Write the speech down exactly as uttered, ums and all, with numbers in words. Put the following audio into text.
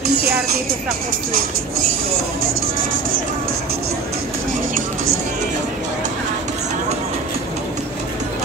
M T R dito sa Causeway.